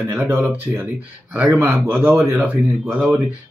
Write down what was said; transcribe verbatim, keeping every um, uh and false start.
దాన్ని ఎలా డెవలప్ చేయాలి, అలాగే మన గోదావరి ఎలా ఫిని గోదావరి.